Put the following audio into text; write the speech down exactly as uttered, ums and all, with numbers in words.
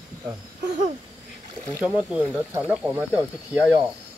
Ờ. Cũng cho mà tụi nó thằng nó có mà tiêu去贴哟。